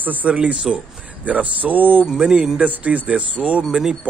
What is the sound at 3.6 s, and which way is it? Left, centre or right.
Speech, centre.